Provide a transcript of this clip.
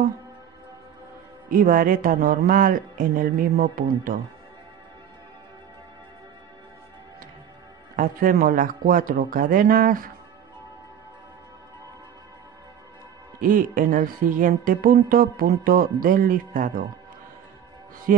Y vareta normal en el mismo punto. Hacemos las 4 cadenas y en el siguiente punto, punto deslizado.